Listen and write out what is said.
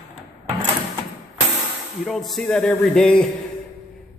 You don't see that every day.